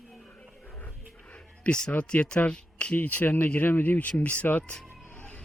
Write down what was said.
Bir saat yeter ki içlerine giremediğim için bir saat.